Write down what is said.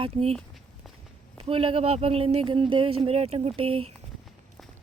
രാജ്ഞി, ഭൂലോക പാപങ്ങളെ നീക്കുന്ന ദൈവചെമ്പുരാട്ടിൻകുട്ടി.